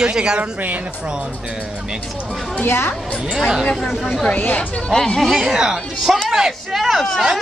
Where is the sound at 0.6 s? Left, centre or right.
Right.